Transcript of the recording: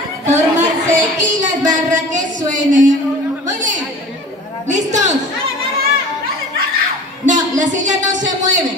Formarse y las barras que suenen. Muy bien. ¿Listos? No, la silla no se mueve.